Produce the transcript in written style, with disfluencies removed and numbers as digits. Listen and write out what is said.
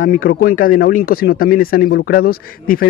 microcuenca de Naolinco, sino también están involucrados diferentes.